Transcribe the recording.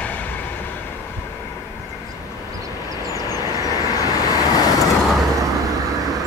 (no speech)